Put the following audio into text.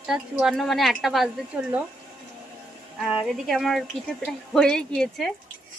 8:54, মানে 8টা বাজতে চললো। আর এদিকে আমার পিঠে প্রায় হয়ে গিয়েছে।